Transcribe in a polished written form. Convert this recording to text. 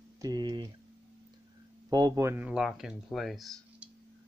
The bulb wouldn't lock in place.